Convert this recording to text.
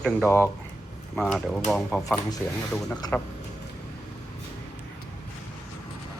หนึ่งดอก มาเดี๋ยวลองพอฟังเสียงมาดูนะครับ